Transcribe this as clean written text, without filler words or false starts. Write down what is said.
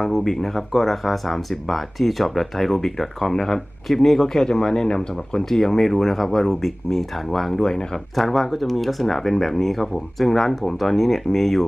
รูบิกนะครับก็ราคา 30 บาทที่ shop.thairubik.com นะครับคลิปนี้ก็แค่จะมาแนะนำสำหรับคนที่ยังไม่รู้นะครับว่ารูบิกมีฐานวางด้วยนะครับฐานวางก็จะมีลักษณะเป็นแบบนี้ครับผมซึ่งร้านผมตอนนี้เนี่ยมีอยู่